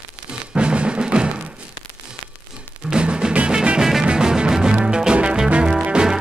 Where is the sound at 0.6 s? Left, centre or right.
Right.